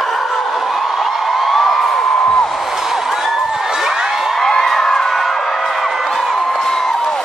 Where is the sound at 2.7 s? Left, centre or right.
Centre.